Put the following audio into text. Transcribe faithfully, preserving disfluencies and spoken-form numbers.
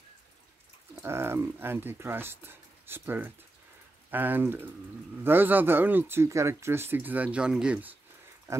um, Antichrist spirit. And those are the only two characteristics that John gives. And